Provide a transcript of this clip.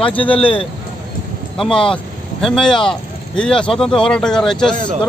ರಾಜ್ಯದಲ್ಲಿ ನಮ್ಮ ಹೆಮ್ಮೆಯ ಹಿರಿಯ ಸ್ವಾತಂತ್ರ್ಯ ಹೋರಾಟಗಾರ ಎಚ್.ಎಸ್.